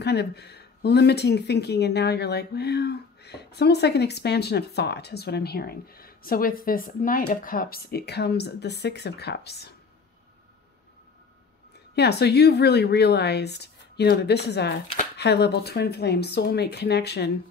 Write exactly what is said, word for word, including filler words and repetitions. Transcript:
Kind of limiting thinking, and now you're like, well, it's almost like an expansion of thought is what I'm hearing. So with this Knight of Cups, it comes the Six of Cups. Yeah, so you've really realized, you know, that this is a high-level twin flame soulmate connection.